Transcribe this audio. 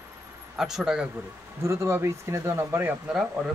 800 টাকা করে। দ্রুতভাবে স্ক্রিনে দেওয়া নাম্বারে আপনারা অর্ডার।